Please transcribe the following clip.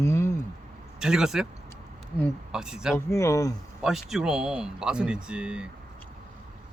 잘 익었어요? 아, 진짜? 맛있네. 맛있지 그럼. 맛은 있지.